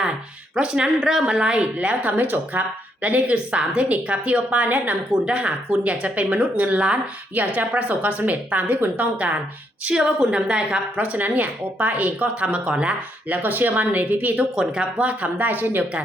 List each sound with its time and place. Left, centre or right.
0.5 s a woman's voice: centre
1.8 s speech: right
5.2 s speech: right
9.9 s a woman's voice: centre
10.9 s speech: right
13.3 s speech: right
14.5 s a woman's voice: centre
14.9 s speech: right